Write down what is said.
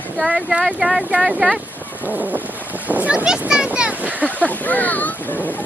Gel gel gel gel gel. Çok ıslandım.